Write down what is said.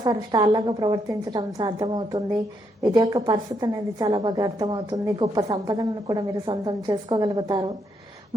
స్టార్లాగా ప్రవర్తించడం సాధ్యమవుతుంది. విధి యొక్క పరిస్థితి అనేది చాలా బాగా అర్థమవుతుంది. గొప్ప సంపదలను కూడా మీరు సొంతం చేసుకోగలుగుతారు.